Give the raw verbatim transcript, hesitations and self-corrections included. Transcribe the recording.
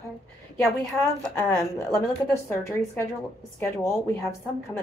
Okay. Yeah, we have, um, let me look at the surgery schedule, schedule. We have some coming.